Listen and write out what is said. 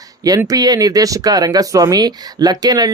NPA ನಿರ್ದೇಶಕ ರಂಗಸ್ವಾಮಿ, ಲಕ್ಕೇನಹಳ್ಳಿ.